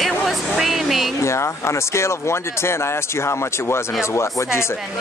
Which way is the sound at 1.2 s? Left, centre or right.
Left.